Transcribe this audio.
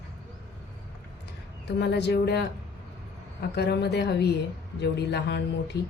तुम्हाला जेवढ्या आकारामध्ये हवी आहे, जेवढी लहान मोठी.